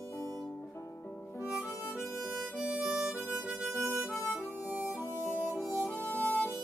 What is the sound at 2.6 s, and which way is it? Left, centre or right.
Harmonica, centre.